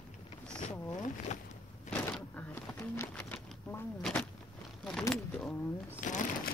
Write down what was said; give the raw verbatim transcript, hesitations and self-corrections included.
So, ang ating mga nabili doon sa